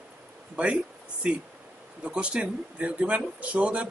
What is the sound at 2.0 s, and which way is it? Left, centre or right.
Speech, centre.